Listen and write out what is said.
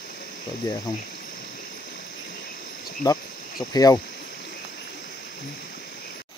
Có về không? Sóc đất, sóc heo.